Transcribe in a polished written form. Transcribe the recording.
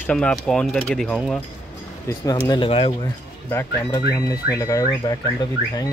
System मैं आपको on करके दिखाऊंगा। तो इसमें हमने लगाया हुआ है बैक कैमरा भी, हमने इसमें लगाया हुआ है बैक कैमरा भी दिखाएंगे।